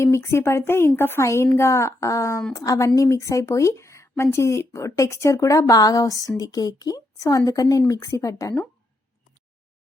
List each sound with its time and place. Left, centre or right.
0.0 s speech: left